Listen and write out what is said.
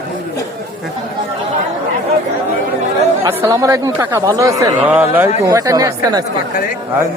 আসসালামু আলাইকুম কাকা, ভালো আছেন? ওয়ালাইকুম। কয়টা নিয়ে আসছেন আজকে? আজ।